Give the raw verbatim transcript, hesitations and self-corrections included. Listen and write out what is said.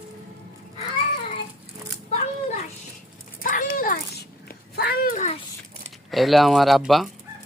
Fungus, fungus, fungus. এলো আমার আব্বা।